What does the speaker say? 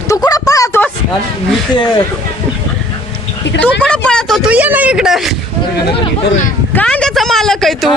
तू कुठं पळतोस? मी ते तू कुठं पळतो? तू ये ना इकडं. कांद्याचा मालक आहे तू.